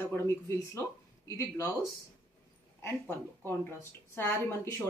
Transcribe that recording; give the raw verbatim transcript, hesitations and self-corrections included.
కూడా మీకు ఫిల్స్ లో. ఇది బ్లౌజ్ అండ్ పళ్ళు కాంట్రాస్ట్. శారీ మనకి.